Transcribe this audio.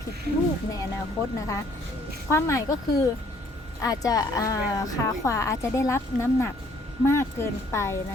ผิดรูปในอนาคตนะคะ ความหมายก็คือ อาจจะ ขาขวาอาจจะได้รับน้ำหนักมากเกินไปนะ